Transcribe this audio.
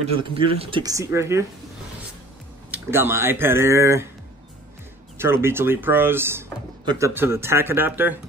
To the computer, take a seat right here. Got my iPad Air, Turtle Beach Elite Pros, hooked up to the TAC adapter.